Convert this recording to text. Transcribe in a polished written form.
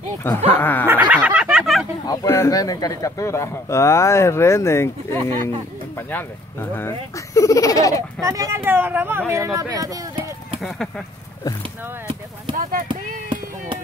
Ah, pues es René en caricatura. Ah, es René en pañales. Ajá. También el de Don Ramón, miren, no, no, el de Juan. No te.